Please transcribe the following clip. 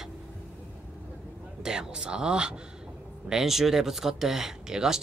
でもさ、練習でぶつかって怪我し